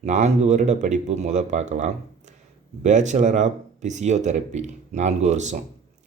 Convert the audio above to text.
4 வருட படிப்பு பார்க்கலாம். Bachelor of physiotherapy 4 வருஷம்.